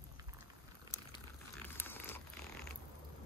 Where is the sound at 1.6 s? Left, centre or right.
Centre.